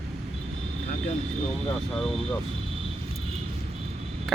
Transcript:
ওমরা আছে আর ওমরা আছে।